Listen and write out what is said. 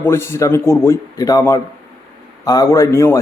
বলেছি সেটা আমি করবই, এটা আমার আগাগোড়ায় নিয়ম আছে।